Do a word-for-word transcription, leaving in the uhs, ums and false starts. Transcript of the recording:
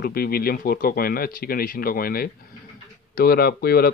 Rupee William four का coin है, अच्छी कंडीशन का कॉइन है। तो अगर आपको ये वाला।